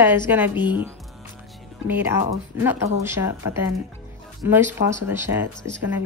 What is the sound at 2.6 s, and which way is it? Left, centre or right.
A woman's voice, centre.